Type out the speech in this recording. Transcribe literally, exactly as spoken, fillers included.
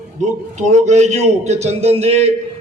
દુઃખ થોડુંક રહી ગયું કે ચંદનજી.